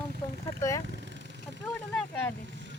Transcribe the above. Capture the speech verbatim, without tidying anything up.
पण खातोय. पिवडं नाही काय आधी.